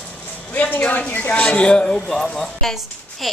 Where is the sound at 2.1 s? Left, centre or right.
Centre.